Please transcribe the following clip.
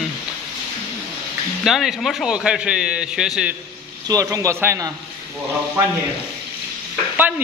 那你什么时候开始学习做中国菜呢？我半年了。半。